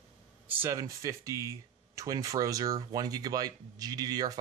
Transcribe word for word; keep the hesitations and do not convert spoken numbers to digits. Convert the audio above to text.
seven fifty Twin Frozr, one gigabyte G D D R five.